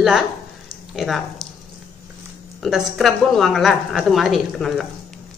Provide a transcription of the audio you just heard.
நல்லா இதாக இருக்கும். அந்த ஸ்க்ரப்புன்னு வாங்கல, அது மாதிரி இருக்குது நல்லா.